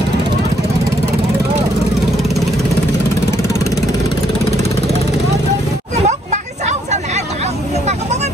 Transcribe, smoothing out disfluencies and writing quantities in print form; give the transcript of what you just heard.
Cái 1, 3, cái 6 sao lại? 3 cái 4.